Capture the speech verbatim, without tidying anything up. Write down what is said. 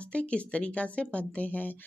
किस तरीका से बनते हैं।